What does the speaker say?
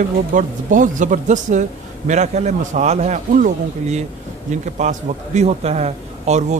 वो बहुत ज़बरदस्त मेरा ख्याल है मिसाल है उन लोगों के लिए जिनके पास वक्त भी होता है और वो।